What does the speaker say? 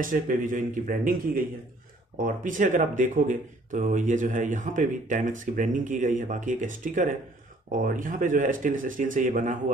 Strap पे भी जो इनकी ब्रांडिंग की गई है। और पीछे अगर आप देखोगे तो ये जो है यहाँ पे भी टाइमेक्स की ब्रांडिंग की गई है। बाकी एक स्टिकर है और यहाँ पे जो है स्टेनलेस स्टील से ये बना हुआ।